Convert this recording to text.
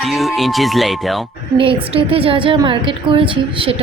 Few inches later. Next ডেতে যা যা মার্কেট করেছি সেটা।